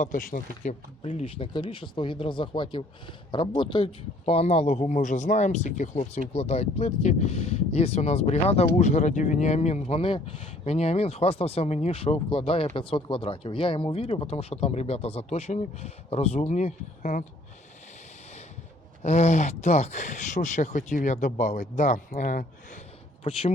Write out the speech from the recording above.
Достаточно таке приличне количество гідрозахватів работають. По аналогу ми вже знаємо, скільки хлопці вкладають плитки. Є у нас бригада в Ужгороді, Веніамін. Веніамін хвастався мені, що вкладає 500 квадратів. Я йому вірю, тому що там ребята заточені, розумні. От. Так, що ще хотів я додати? Да, почему